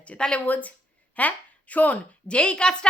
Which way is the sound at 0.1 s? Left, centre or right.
Left.